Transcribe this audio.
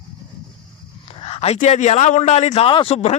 అయితే అది ఎలా ఉండాలి? చాలా శుభ్రంగా.